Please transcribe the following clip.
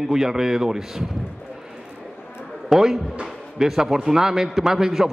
Y alrededores. Hoy, desafortunadamente, más bien dicho,